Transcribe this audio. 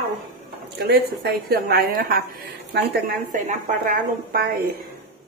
ก็เลยใส่เครื่องหลายเลยนะคะ หลังจากนั้นใส่น้ำปลาร้าลงไป